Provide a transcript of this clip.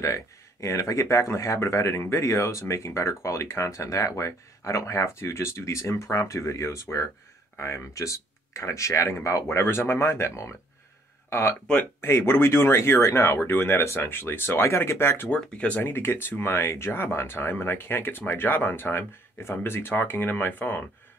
Today. And if I get back in the habit of editing videos and making better quality content that way, I don't have to just do these impromptu videos where I'm just kind of chatting about whatever's on my mind that moment. But hey, what are we doing right here, right now? We're doing that essentially. So I got to get back to work because I need to get to my job on time, and I can't get to my job on time if I'm busy talking and in my phone.